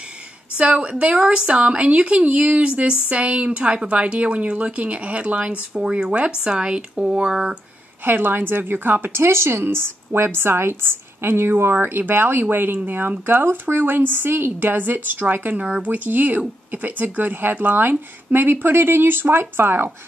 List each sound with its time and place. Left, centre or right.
0.6 s a woman's voice: right
5.8 s speech: right
6.1 s speech: right
8.0 s speech: right
9.1 s a woman's voice: right
15.8 s speech: right